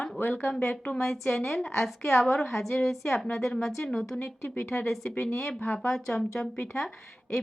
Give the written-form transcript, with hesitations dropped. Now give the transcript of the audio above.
Welcome back to my channel. আজকে আবারও হাজির হয়েছি আপনাদের মাঝে নতুন একটি পিঠার রেসিপি নিয়ে, ভাপা চমচম পিঠা। এই